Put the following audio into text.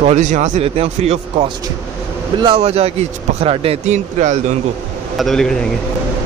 Trolleys यहाँ से लेते हैं हम free of cost, बिला वजह की पखराटे हैं, 3 रियाल दो उनको, आधे लेकर जाएंगे।